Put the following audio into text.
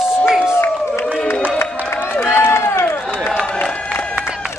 Sweeps the ring world crown.